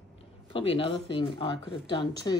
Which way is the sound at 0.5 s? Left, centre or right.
Centre.